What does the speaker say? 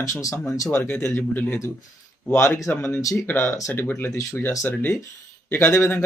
పెన్షన్కి సంబంధించి వారికి అయితే ఎలిజిబిలిటీ లేదు. వారికి సంబంధించి ఇక్కడ సర్టిఫికెట్లు అయితే ఇష్యూ చేస్తారండి. ఇక అదేవిధంగా.